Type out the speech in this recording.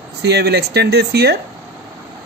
See, I will extend this here.